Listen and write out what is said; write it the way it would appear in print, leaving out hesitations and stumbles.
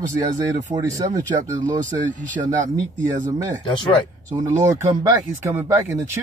Isaiah the 47th chapter, the Lord said, he shall not meet thee as a man. That's right. So when the Lord come back, he's coming back in the chariot.